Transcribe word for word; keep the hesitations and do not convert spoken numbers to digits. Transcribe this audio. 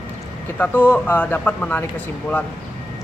Kita tuh uh, dapat menarik kesimpulan.